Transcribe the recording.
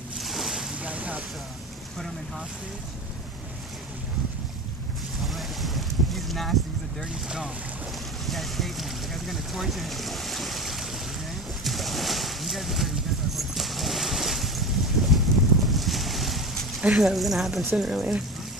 You guys have to put him in hostage and take him down. Alright? He's nasty. He's a dirty scum. You guys hate him. You guys are gonna torture him. Okay? You guys are dirty. You guys are horses. I knew that was gonna happen sooner or later.